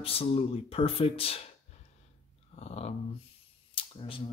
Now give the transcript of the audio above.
Absolutely perfect. There's